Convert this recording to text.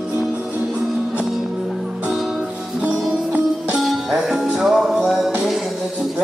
Это теплая песня для тебя.